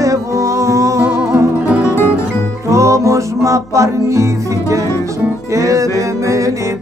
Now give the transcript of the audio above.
Κι όμως μ' απαρνήθηκες και δεν με.